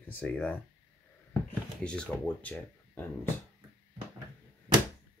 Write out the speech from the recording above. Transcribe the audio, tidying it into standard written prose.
You can see there. He's just got wood chip and